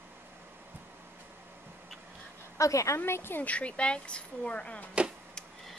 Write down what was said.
Okay, I'm making treat bags for